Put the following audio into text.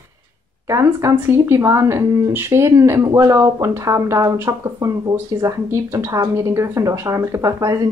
Ganz, ganz lieb. Die waren in Schweden im Urlaub und haben da einen Shop gefunden, wo es die Sachen gibt und haben mir den Gryffindor-Schal mitgebracht, weil sie